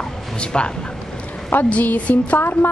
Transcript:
Come si parla? Oggi Sinfarma